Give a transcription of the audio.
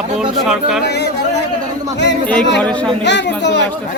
আবুল সরকার। এই ঘরের সামনে ইলিশ মাছগুলো আসতেছে।